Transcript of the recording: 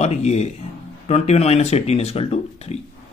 और ये 21 minus 18 equal to 3।